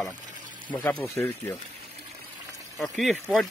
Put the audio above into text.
Vou mostrar pra vocês aqui, ó. Aqui pode.